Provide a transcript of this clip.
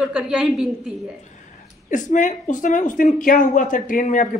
जोड़कर यही विनती है। इसमें उस समय उस दिन क्या हुआ था ट्रेन में आपके?